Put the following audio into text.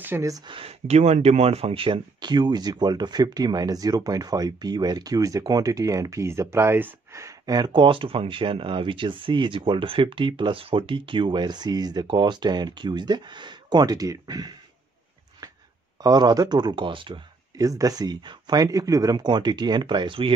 Question is given demand function Q is equal to 50 minus 0.5 P, where Q is the quantity and P is the price, and cost function which is C is equal to 50 plus 40 Q, where C is the cost and Q is the quantity, or rather total cost is the C. Find equilibrium quantity and price. We